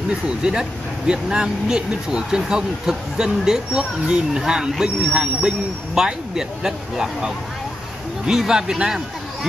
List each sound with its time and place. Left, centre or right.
0.4 s a man's voice: centre